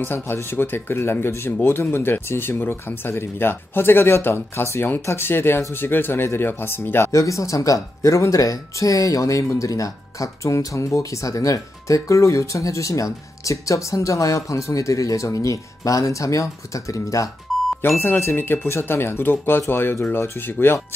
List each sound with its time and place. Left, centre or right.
0.0 s speech: left
7.1 s speech: left
17.8 s speech: left